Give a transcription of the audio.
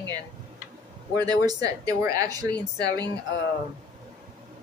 And where they were actually selling.